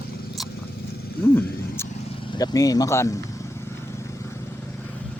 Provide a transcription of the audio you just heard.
Sedap ni makan.